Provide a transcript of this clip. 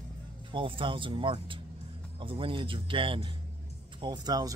12,000 marked. Of the lineage of Gad, 12,000.